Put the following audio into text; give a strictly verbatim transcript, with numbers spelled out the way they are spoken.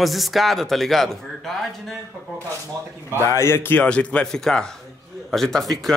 Umas escadas, tá ligado? Pô, verdade, né? Pra colocar as motos aqui embaixo. Daí aqui, ó, o jeito que vai ficar. A gente tá ficando.